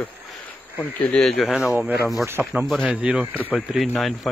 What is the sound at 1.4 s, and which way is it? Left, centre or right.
Speech, centre.